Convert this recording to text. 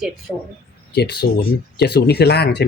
70 70 70 นี่คือล่างใช่ไหม